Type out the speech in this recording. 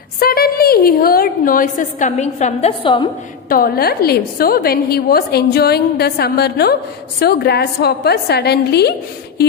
Suddenly he heard noises coming from the some taller leaves. So when he was enjoying the summer, no, so grasshopper suddenly he